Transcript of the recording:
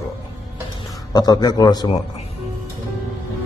Ototnya keluar semua.